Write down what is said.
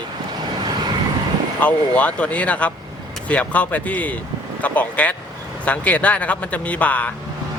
เอาหัวตัวนี้นะครับ เสียบเข้าไปที่กระป๋องแก๊สสังเกตได้นะครับ มันจะมีบ่า